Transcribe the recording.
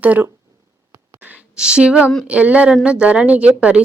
ಶಿವಂ ಎಲ್ಲರನ್ನೂ ಧರಣಿಗೆ.